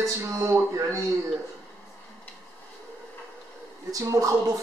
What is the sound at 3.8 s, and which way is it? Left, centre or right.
Speech, right.